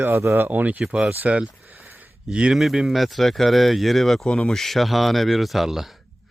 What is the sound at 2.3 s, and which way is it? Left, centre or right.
Speech, centre.